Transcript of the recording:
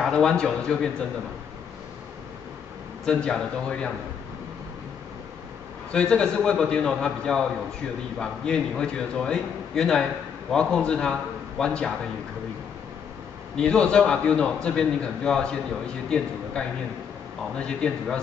假的玩久了就变真的嘛，真假的都会亮的。所以这个是 Webduino 它比较有趣的地方，因为你会觉得说，哎，原来我要控制它，玩假的也可以。你如果是用 Arduino 这边，你可能就要先有一些电阻的概念，哦，那些电阻要。